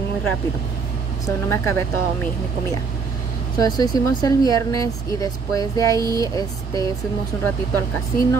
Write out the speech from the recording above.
Muy rápido. So, no me acabé toda mi comida. So, eso hicimos el viernes y después de ahí fuimos un ratito al casino.